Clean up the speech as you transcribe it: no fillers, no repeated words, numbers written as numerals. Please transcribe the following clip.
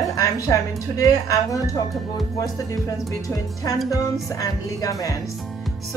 I'm Sharmin. Today I'm going to talk about what's the difference between tendons and ligaments.